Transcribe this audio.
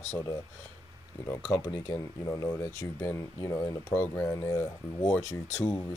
So the company can, know that you've been, in the program. They'll reward you to